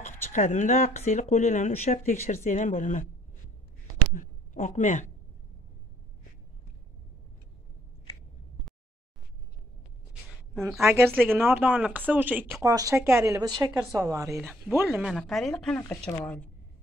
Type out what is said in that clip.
Oqib chiqadi. Bundoq qilsanglar, qo'linglarni ushlab tekshirsanglar ham bo'ladi. Oqmayapti. Agar sizlarga nordonlik qilsa, o'sha 2 qoshiq shakaringlar bo'lsa, shakar solib yuboringlar. Bo'ldi, mana qaranglar qanaqa chiroyli.